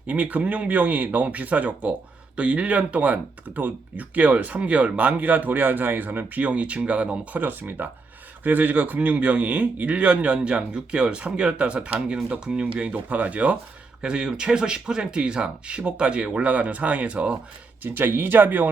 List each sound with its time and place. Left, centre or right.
0.1 s speech: right
7.3 s speech: right
14.0 s speech: centre
17.8 s speech: right